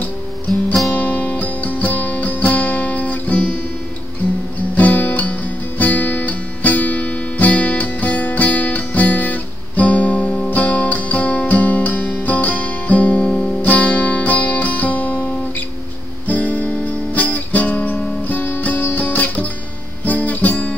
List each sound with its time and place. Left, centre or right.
0.9 s guitar: left
4.7 s guitar: left
16.3 s music: left
20.1 s guitar: left